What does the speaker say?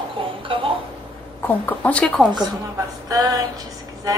Côncavo. Côncavo. Onde que é côncavo? Esfuma bastante, se quiser.